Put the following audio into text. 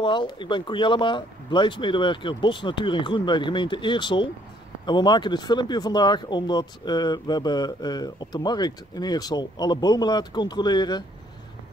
Allemaal, ik ben Koen Jellema, beleidsmedewerker Bos, Natuur en Groen bij de gemeente Eersel. En we maken dit filmpje vandaag omdat we hebben op de markt in Eersel alle bomen laten controleren.